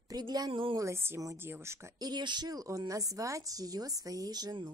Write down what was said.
Приглянулась ему девушка, и решил он назвать ее своей женой.